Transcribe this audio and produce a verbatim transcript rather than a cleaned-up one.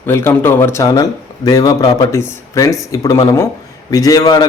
Welcome to our channel Deva Properties. Friends, ఇప్పుడు మనము విజయవాడ.